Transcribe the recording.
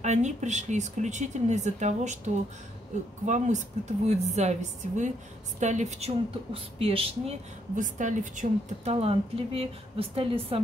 Они пришли исключительно из-за того, что к вам испытывают зависть. Вы стали в чем-то успешнее, вы стали в чем-то талантливее, вы стали